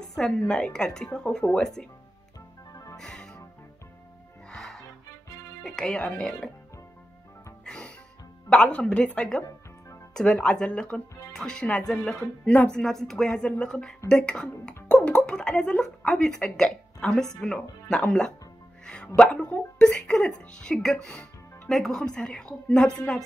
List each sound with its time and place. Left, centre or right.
0.0 s speech: centre
2.7 s music: left
3.0 s music: centre
4.5 s music: centre
5.6 s speech: centre
7.6 s music: centre
8.5 s speech: centre